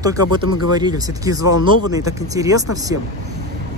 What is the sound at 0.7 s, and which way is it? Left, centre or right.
Speech, centre.